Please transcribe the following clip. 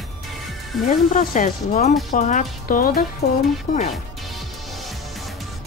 Mesmo processo, vamos forrar toda a forma com ela.